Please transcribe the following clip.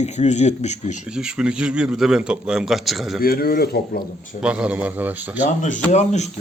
271. 3220 de ben toplayayım, kaç çıkacak? Ben öyle topladım. Sen. Bakalım arkadaşlar. Yanlışsa yanlıştı.